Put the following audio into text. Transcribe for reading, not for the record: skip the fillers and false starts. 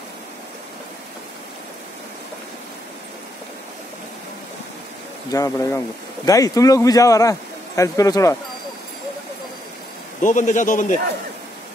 जाना पड़ेगा हमको। दाई तुम लोग भी जाओ, आ रहा हेल्प करो थोड़ा। दो बंदे जाओ, दो बंदे।